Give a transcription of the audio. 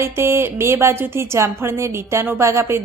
રીતે બે બાજુથી જામફળને ડીટાનો ભાગ આપણે